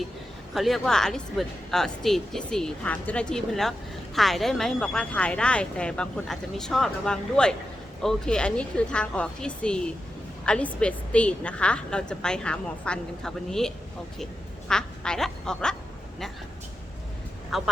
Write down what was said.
เขาเรียกว่า Elizabeth Street ที่ 4 ถามเจ้าหน้าที่มันแล้วถ่ายได้ไหมบอกว่าถ่ายได้ แต่บางคนอาจจะไม่ชอบระวังด้วย โอเค อันนี้คือทางออกที่ 4 Elizabeth Street นะคะ เราจะไปหาหมอฟันกันค่ะวันนี้ โอเคค่ะไปละ ออกละนะ เอา